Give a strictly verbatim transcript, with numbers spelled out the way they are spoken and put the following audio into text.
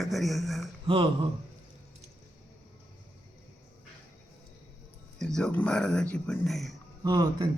करी होता. हो हो. जोग महाराजाची पण नाही. हो, त्यांची.